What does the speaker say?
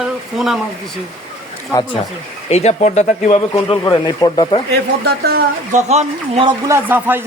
পোনা মাছ দিছি। আচ্ছা, এইটা পর্দাটা কিভাবে কন্ট্রোল করেন এই পর্দাটা? এই পর্দাটা যখন মোরগগুলা জাফাই।